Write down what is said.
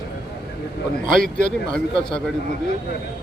पण महायुती आणि महाविकास आघाडीमध्ये.